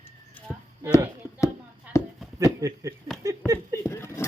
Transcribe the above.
เหรอ เออ เห็นเจ้านอนชัดเลย